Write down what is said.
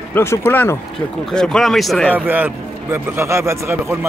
לא, של כולנו. של כולכם. של כל עם ישראל. ברכה והצלחה בכל מה.